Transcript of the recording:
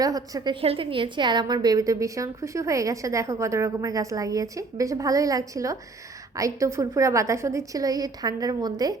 হচ্ছে খেলতে নিয়েছি, আর আমার বেবি তো ভীষণ খুশি হয়ে গেছে। দেখো কত রকমের গাছ লাগিয়েছি, বেশ ভালোই লাগছিল। আর একটু ফুরফুরা বাতাসও দিচ্ছিল এই ঠান্ডার মধ্যে।